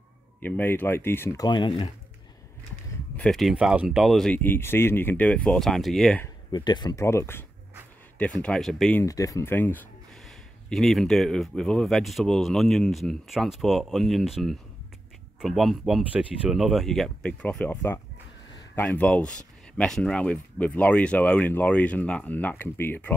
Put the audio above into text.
You made like decent coin, haven't you? $15,000 each season. You can do it 4 times a year with different products, different types of beans, different things. You can even do it with other vegetables and onions, and transport onions and from one city to another. You get big profit off that. That involves messing around with lorries, though, owning lorries and that can be a problem.